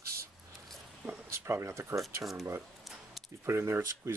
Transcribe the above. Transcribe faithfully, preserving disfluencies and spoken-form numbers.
It's probably not the correct term, but you put it in there, it squeezes.